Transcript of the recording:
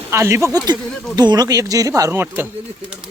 आली बघ बघ ती. दोन एक जेली फारून वाटतं.